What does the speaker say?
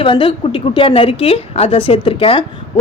வந்து குட்டி குட்டியாக நறுக்கி அதை சேர்த்துருக்கேன்.